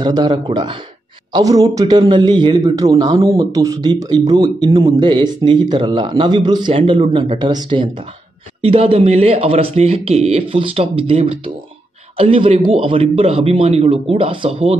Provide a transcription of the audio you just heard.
ಸರದಾರ ಕೂಡ. ಅವರು ಟ್ವಿಟರ್ನಲ್ಲಿ ಹೇಳಿಬಿಟ್ರು, ನಾನು ಮತ್ತು ಸುದೀಪ್ ಇಬ್ಬರು ಇನ್ನು ಮುಂದೆ ಸ್ನೇಹಿತರಲ್ಲ, ನಾವಿಬ್ಬರು ಸ್ಯಾಂಡಲ್ವುಡ್ನ ನಟರಷ್ಟೇ ಅಂತ. ಇದಾದ ಮೇಲೆ ಅವರ ಸ್ನೇಹಕ್ಕೆ ಫುಲ್ ಸ್ಟಾಪ್ ಬಿದ್ದೇ ಬಿಡ್ತು. ಅಲ್ಲಿವರೆಗೂ ಅವರಿಬ್ಬರ ಅಭಿಮಾನಿಗಳು ಕೂಡ ಸಹೋದರ.